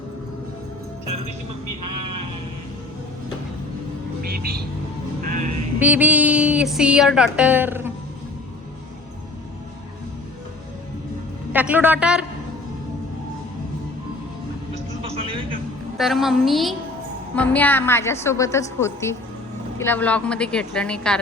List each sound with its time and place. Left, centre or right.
1.8 s sheep: right
4.3 s music: right
5.8 s music: centre
11.5 s music: centre
15.0 s music: centre
16.0 s music: centre
17.3 s a woman's voice: centre
19.8 s music: centre